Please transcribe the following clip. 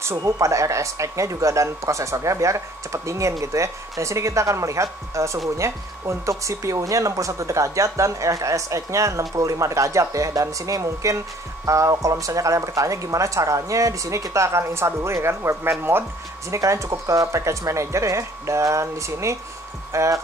Suhu pada RSX-nya juga dan prosesornya biar cepet dingin gitu ya. Dan sini kita akan melihat suhunya untuk CPU-nya 61 derajat dan RSX-nya 65 derajat ya. Dan di sini mungkin kalau misalnya kalian bertanya gimana caranya, di sini kita akan install dulu ya kan Webman mode. Di sini kalian cukup ke package manager ya, dan di sini